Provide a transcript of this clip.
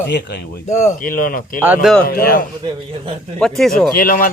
જે કઈ હોય. કિલોનો. આ 10. 2500. કિલોમાં.